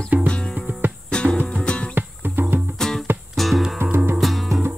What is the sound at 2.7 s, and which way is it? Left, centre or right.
Music, centre.